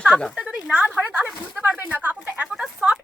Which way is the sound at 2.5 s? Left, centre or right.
Centre.